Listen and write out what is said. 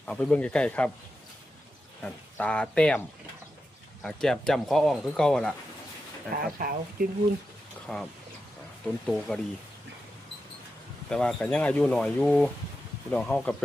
เอาไปเบิ่งใกล้ๆครับ นั่นตาแต้ม แก้มจ้ำคออ่องคือเก่าหั่นล่ะ นะครับ ขาขาวจุนวุน ครับ ต้นโตก็ดี แต่ว่าก็ยังอายุน้อยอยู่ พี่น้องเฮาก็